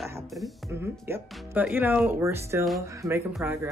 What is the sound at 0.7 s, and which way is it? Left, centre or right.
Speech, right.